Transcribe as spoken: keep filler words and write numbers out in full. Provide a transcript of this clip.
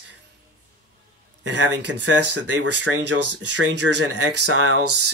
And having confessed that they were strangers, strangers and exiles.